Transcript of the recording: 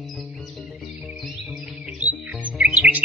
(no speech)